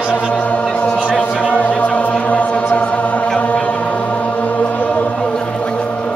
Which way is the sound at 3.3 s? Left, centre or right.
Left.